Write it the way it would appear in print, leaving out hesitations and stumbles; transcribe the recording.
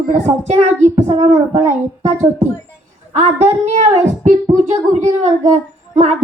साडचे नाव जी प्रसादा मोडपाला, इयत्ता चौथी. आदरणीय व्यासपीठ, पूज्य गुरुजन वर्ग, माझे.